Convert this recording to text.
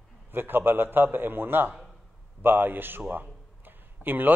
וקבלתה באמונה באה הישועה. אם לא